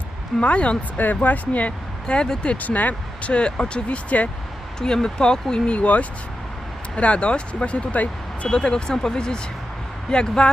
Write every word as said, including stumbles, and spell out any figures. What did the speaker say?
Mając właśnie te wytyczne, czy oczywiście czujemy pokój, miłość, radość. I właśnie tutaj co do tego chcę powiedzieć, jak ważne